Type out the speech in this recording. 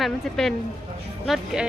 มันจะเป็น รถ